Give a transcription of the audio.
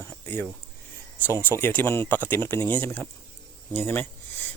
เอว ทรงเอวที่มันปกติมันเป็นอย่างนี้ใช่ไหมครับ อย่างนี้ใช่ไหม